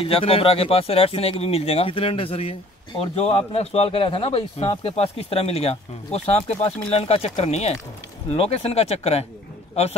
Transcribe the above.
Cobra के पास red snake भी मिल जाएगा। कितने अंडे सर ये? और जो आपने सवाल करा था ना भाई सांप के पास किस तरह मिल गया, वो सांप के पास मिलने का चक्कर नहीं है, लोकेशन का चक्कर है। अब।